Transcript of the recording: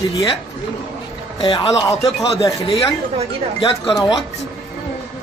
للياء على عاتقها داخليا جت قنوات.